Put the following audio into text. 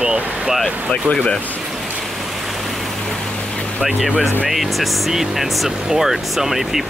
But like, look at this. Like, it was made to seat and support so many people.